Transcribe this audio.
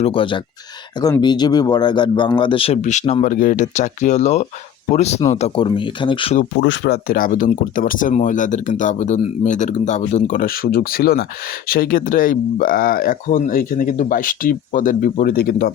শুরু করা যাক। এখন BGB border guard বাংলাদেশের 20 নম্বর গ্রেডের চাকরি হলো পরিচ্ছন্নতা কর্মী। এখানে শুধু পুরুষ প্রার্থীরা আবেদন করতে পারছে, মহিলাদের কিন্তু আবেদন, মেয়েদের কিন্তু আবেদন করার সুযোগ ছিল না। সেই ক্ষেত্রে এখন এইখানে কিন্তু 22টি পদের বিপরীতে কিন্তু।